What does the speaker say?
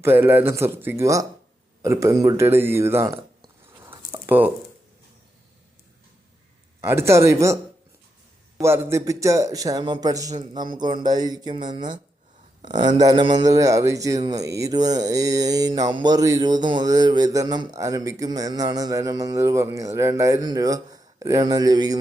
അപ്പോൾ എല്ലാവരും ശ്രദ്ധിക്കുക, ഒരു പെൺകുട്ടിയുടെ ജീവിതമാണ്. അപ്പോൾ അടുത്ത അറിയിപ്പ്, വർദ്ധിപ്പിച്ച ക്ഷേമ പെൻഷൻ നമുക്ക് ഉണ്ടായിരിക്കുമെന്ന് ധനമന്ത്രി അറിയിച്ചിരുന്നു. ഈ നവംബർ 20 മുതൽ വിതരണം ആരംഭിക്കും എന്നാണ് ധനമന്ത്രി പറഞ്ഞത്. 2000 രൂപ വരെയാണ് ലഭിക്കുന്നത്.